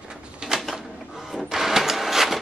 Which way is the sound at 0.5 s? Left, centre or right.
Centre.